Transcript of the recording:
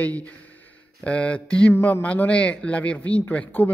team, ma non è l'aver vinto, è come